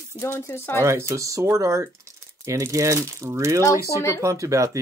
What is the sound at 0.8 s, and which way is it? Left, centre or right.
Speech, right.